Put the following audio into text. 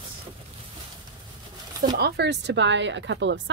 Some offers to buy a couple of